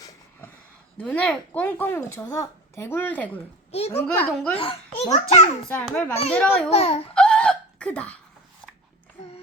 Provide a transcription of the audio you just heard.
눈을 꽁꽁 묻혀서 대굴대굴 동글동글 멋진 눈사람을 만들어요. 크다.